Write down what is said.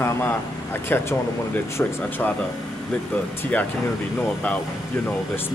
Time I catch on to one of their tricks, I try to let the TI community know about, you know, their.